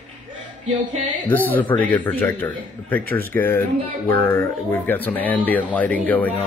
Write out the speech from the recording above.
You okay? This is a pretty good projector. The picture's good. We've got some ambient lighting going on.